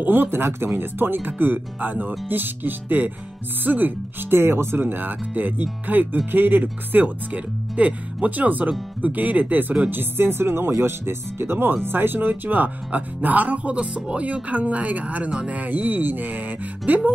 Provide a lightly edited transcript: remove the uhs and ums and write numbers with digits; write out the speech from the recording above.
思ってなくてもいいんです。とにかく、意識して、すぐ否定をするんじゃなくて、一回受け入れる癖をつける。で、もちろんそれを受け入れて、それを実践するのもよしですけども、最初のうちは、あ、なるほど、そういう考えがあるのね。いいね。でも、